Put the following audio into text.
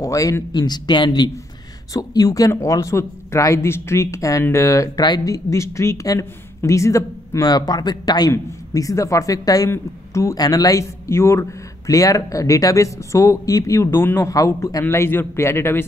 Coin instantly. So you can also try this trick and this trick, and this is the perfect time. This is the perfect time to analyze your player database. So if you don't know how to analyze your player database,